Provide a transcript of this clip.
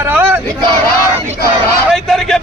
ರೈತರಿಗೆ.